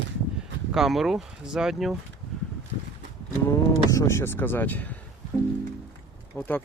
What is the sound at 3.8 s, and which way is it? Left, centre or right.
Speech, left.